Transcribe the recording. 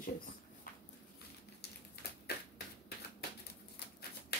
Inches.